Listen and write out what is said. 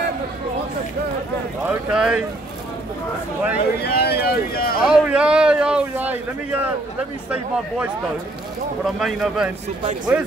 Okay. Wait. Oh yeah, oh yeah. Oh yeah, oh yeah. Let me save my voice though for the main event. Where's